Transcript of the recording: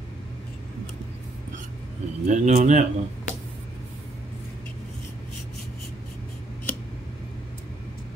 Nothing on that one.